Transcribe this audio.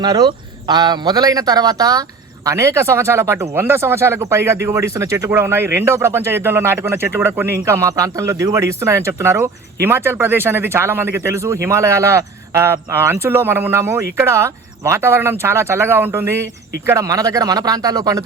మొదలైన తర్వాత అనేక సంవత్సరాల పాటు 100 సంవత్సరాలకు పైగా దిగుబడి ఇస్తున్న చెట్లు కూడా ఉన్నాయి. రెండో ప్రపంచ యుద్ధంలో నాటుకున్న చెట్లు కూడా కొన్ని ఇంకా మా ప్రాంతంలో దిగుబడి ఇస్తున్నాయని చెప్తున్నారు. హిమాచల్ ప్రదేశ్ అనేది చాలా మందికి తెలుసు. హిమాలయాల అంచుల్లో మనం ఉన్నాము. ఇక్కడ వాతావరణం చాలా చల్లగా ఉంటుంది. ఇక్కడ మన దగ్గర మన ప్రాంతాల్లో.